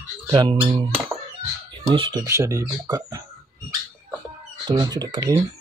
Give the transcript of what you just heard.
Dan ini sudah bisa dibuka, kebetulan sudah kering.